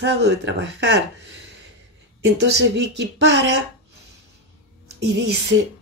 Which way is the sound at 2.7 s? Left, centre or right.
Right.